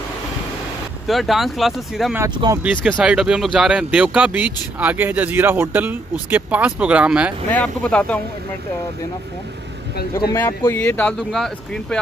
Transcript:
तो यार dance class से सीधा मैं आ चुका हूँ बीच के साइड। अभी हम लोग जा रहे हैं देवका बीच, आगे है जजीरा होटल, उसके पास प्रोग्राम है। मैं आपको बताता हूँ, एक मिनट देना फ़ोन। देखो मैं आपको ये डाल दूंगा स्क्रीन पे।